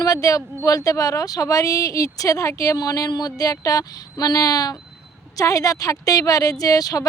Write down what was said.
বলতে পারো, সবারই ইচ্ছে থাকে, মনের মধ্যে একটা মানে চাহিদা থাকতেই পারে যে সবাই।